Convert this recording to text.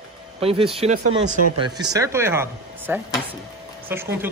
Pra investir nessa mansão, pai. Fiz certo ou errado? Certíssimo. Você acha que o conteúdo